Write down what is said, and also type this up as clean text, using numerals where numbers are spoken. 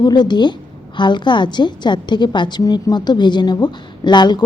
এগুলো দিয়ে হালকা আছে 4 থেকে 5 মিনিট মতো ভেজে নেব লাল।